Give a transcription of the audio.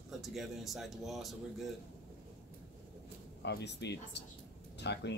Put together inside the wall, so we're good. Obviously, tackling.